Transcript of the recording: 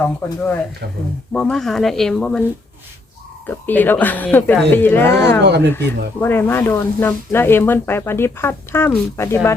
องคนด้วย ครับผม บ่มาหานาเอ็มว่ามันเกือบปีแล้ว เป็นปีแล้ว พ่อกันเป็นปีหมด บ่ได้มาโดนน้าเอ็มเพิ่นไปปฏิบัติธรรมปฏิบัติ